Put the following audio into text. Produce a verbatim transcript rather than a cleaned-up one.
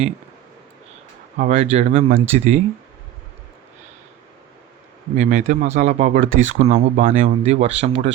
Avoid చేయడమే మంచిది. మేమైతే మసాలా పాపడ్ తీసుకున్నాము, బాగానే ఉంది. వర్షం కూడా.